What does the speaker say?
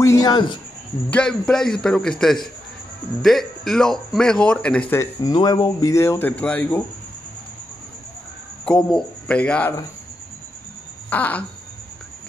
Williams Gameplay, espero que estés de lo mejor. En este nuevo video te traigo cómo pegar a